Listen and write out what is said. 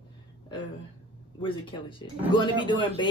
Where's it Kelly shit? Going to be doing.